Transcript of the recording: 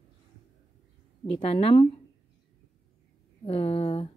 Ditanam.